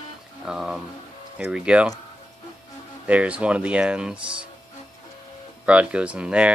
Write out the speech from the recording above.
Here we go. There's one of the ends. Rod goes in there.